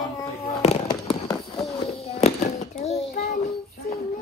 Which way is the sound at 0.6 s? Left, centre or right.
Centre.